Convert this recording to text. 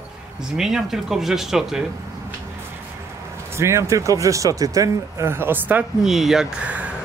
Zmieniam tylko brzeszczoty. Zmieniam tylko brzeszczoty. Ten ostatni, jak